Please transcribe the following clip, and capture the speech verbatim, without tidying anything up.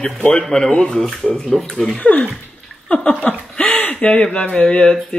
Gebeult meine Hose ist, da ist Luft drin. Ja, hier bleiben wir jetzt.